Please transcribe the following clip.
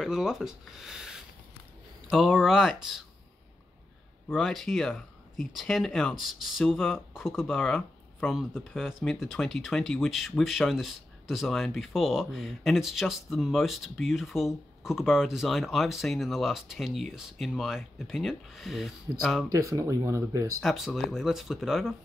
Little offers. All right. Right here, the 10-ounce silver Kookaburra from the Perth Mint, the 2020, which we've shown this design before, and it's just the most beautiful Kookaburra design I've seen in the last 10 years, in my opinion. Yeah, it's definitely one of the best. Absolutely. Let's flip it over.